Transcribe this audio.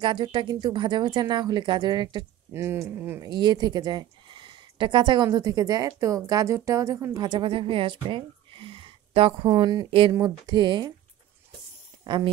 গাজরটা কিন্তু ভাজা ভাজা না হলে গাজরের একটা ইয়ে থেকে যায়, একটা কাঁচা গন্ধ থেকে যায়। তো গাজরটাও যখন ভাজা ভাজা হয়ে আসবে তখন এর মধ্যে আমি